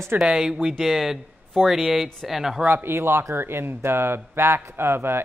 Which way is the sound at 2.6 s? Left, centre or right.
Right.